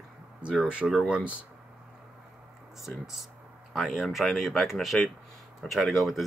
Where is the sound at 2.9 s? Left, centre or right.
Centre.